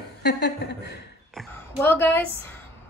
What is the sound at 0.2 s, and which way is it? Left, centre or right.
Speech, left.